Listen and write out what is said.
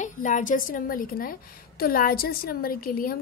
Largest number लिखना है। तो लार्जेस्ट नंबर के लिए हम